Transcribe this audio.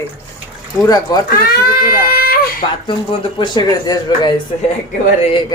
পুরা ঘর থেকে শুরু করে বাথরুম পর্যন্ত পরিষ্কার করে দিয়ে আসবো গাইস একেবারে।